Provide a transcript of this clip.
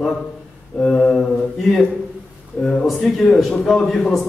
Так? І оскільки швидка об'їхала.